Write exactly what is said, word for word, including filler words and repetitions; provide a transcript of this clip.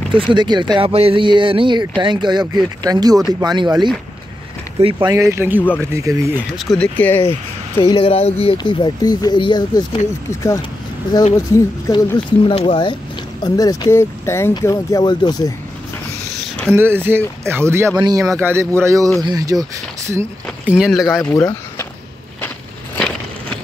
तो इसको देख के लगता है यहाँ पर जैसे ये नहीं टैंक आपकी टंकी होती पानी वाली, तो ये पानी वाली टंकी हुआ करती थी कभी। इसको देख के तो यही लग रहा है कि ये कोई फैक्ट्री एरिया है, इसके इसका इसका वो सीन इसका बिल्कुल सीन बना हुआ है। अंदर इसके टैंक क्या बोलते हैं उसे, अंदर ऐसे हौदियाँ बनी है बाकायदे पूरा जो जो इंजन लगा है पूरा।